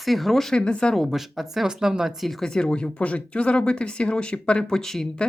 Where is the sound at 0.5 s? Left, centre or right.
Centre.